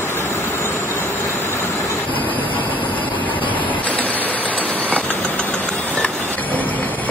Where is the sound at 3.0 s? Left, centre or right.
Left.